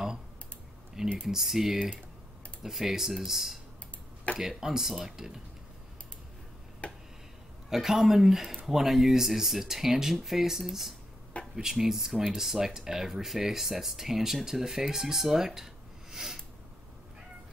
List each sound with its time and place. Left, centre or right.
1.2 s speech: centre
6.8 s a sound: left
7.7 s speech: centre